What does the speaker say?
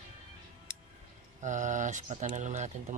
Sipatan na lang natin itong.